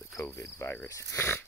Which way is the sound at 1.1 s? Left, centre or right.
Left.